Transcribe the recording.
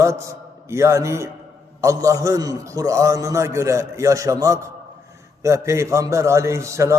Yani Allah'ın Kur'an'ına göre yaşamak ve Peygamber Aleyhisselatü.